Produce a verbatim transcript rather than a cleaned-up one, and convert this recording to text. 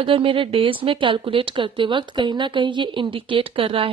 अगर मेरे डेज में कैलकुलेट करते वक्त कहीं ना कहीं ये इंडिकेट कर रहा है।